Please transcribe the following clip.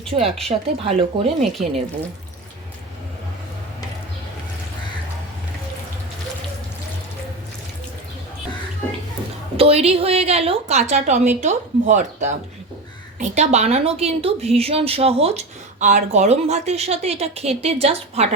কিছু একসাথে ভালো করে মেখে নেব। তৈরি হয়ে গেল কাঁচা টমেটোর ভর্তা। এটা বানানো কিন্তু ভীষণ সহজ, আর গরম ভাতের সাথে এটা খেতে জাস্ট ফাটা।